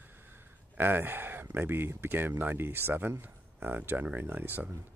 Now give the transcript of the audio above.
Maybe beginning of 97, January 97.